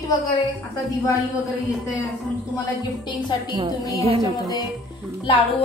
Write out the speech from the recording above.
वगैरे आता दिवाळी वगैरे येते, असं म्हणजे तुम्हाला गिफ्टिंगसाठी तुम्ही ह्याच्यामध्ये लाडू.